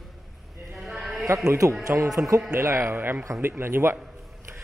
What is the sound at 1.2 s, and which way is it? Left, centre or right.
Speech, right.